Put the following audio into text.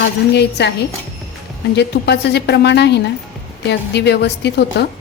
भाजून घ्यायचं आहे. म्हणजे तुपाचं जे प्रमाण आहे ना ते अगदी व्यवस्थित होतं.